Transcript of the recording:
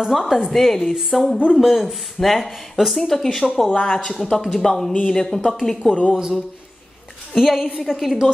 As notas dele são gourmands, né? Eu sinto aqui chocolate com toque de baunilha, com toque licoroso. E aí fica aquele